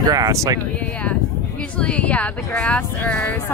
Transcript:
Grass, like. Yeah. Usually, yeah, the grass or